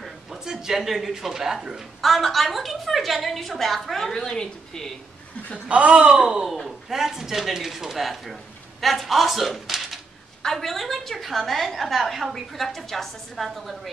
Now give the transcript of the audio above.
What's a gender-neutral bathroom? I'm looking for a gender-neutral bathroom. I really need to pee. Oh, that's a gender-neutral bathroom. That's awesome! I really liked your comment about how reproductive justice is about the liberation.